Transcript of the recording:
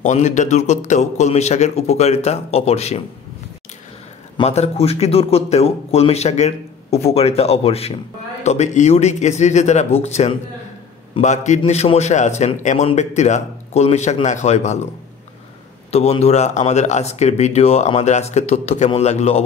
অনিদ্রা দূর করতেও কলমি শাকের উপকারিতা অপরিসীম। মাথার খুশকি দূর করতেও কলমি শাকের উপকারিতা অপরিসীম। তবে ইউরিক অ্যাসিডে যারা ভুগছেন বা কিডনির সমস্যায় আছেন এমন ব্যক্তিরা কলমি শাক না খাওয়াই ভালো। তো বন্ধুরা, আমাদের আজকের ভিডিও, আমাদের আজকের তথ্য কেমন লাগলো?